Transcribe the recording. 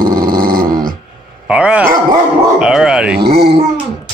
All right. All righty.